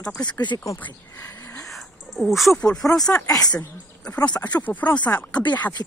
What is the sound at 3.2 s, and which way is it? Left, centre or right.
Speech, left.